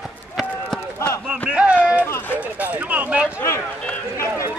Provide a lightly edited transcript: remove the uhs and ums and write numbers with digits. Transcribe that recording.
Come on, Mitch. Come on, Mitch.